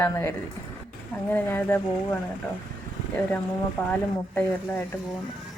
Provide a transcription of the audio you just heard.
കരുതി. അങ്ങനെ ഞാനിതാ പോവുകയാണ് കേട്ടോ. ഒരമ്മൂമ്മ പാലും മുട്ടയും എല്ലാം ആയിട്ട് പോകുന്നു.